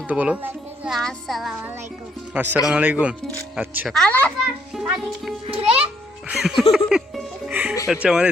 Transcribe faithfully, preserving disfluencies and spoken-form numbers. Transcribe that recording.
তো বলো। আসসালামু আলাইকুম। আসসালামু আলাইকুম। আচ্ছা। আচ্ছা, আমাদের।